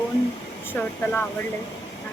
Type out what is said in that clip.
दोन शर्ट त्याला आवडले.